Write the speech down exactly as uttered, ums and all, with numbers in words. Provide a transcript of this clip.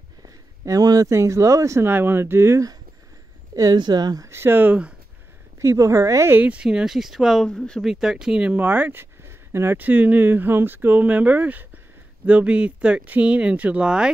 And one of the things Lois and I want to do is uh, show people her age. You know, she's twelve, she'll be thirteen in March. And our two new homeschool members, they'll be thirteen in July.